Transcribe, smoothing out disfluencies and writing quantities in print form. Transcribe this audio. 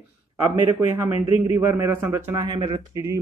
अब मेरे को यहाँ मेंडरिंग रिवर मेरा संरचना है, मेरा 3D